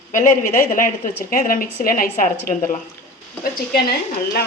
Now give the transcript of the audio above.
வெள்ளரி விதை இதெல்லாம் எடுத்து வச்சுருக்கேன். இதெல்லாம் மிக்சியில் நைஸாக அரைச்சிட்டு வந்துடலாம். இப்போ சிக்கனை நல்லா